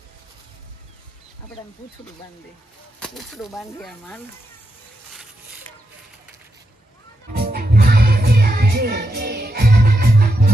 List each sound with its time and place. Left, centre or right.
3.0 s speech: centre
7.3 s music: right